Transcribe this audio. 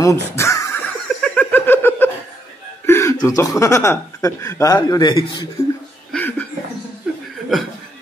祖宗啊，有点。